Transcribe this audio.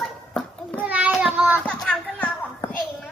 ไม่เป็นไรหรอก จะทำขึ้นมาของตัวเองนะ